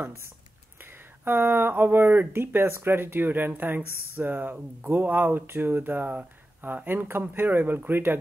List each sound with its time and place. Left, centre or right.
1.2 s speech: right
3.8 s speech: left
4.2 s speech: right